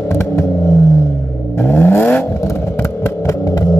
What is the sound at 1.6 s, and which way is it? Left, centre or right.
Vehicle, left.